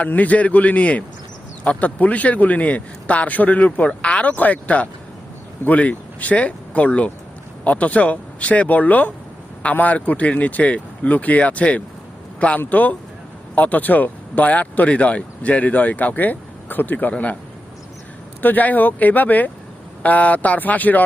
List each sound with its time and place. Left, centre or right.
0.0 s a man's voice: left
18.4 s speech: left